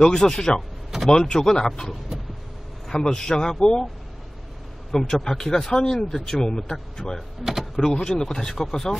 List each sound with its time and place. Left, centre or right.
0.0 s speech: centre
2.9 s speech: centre
4.9 s speech: centre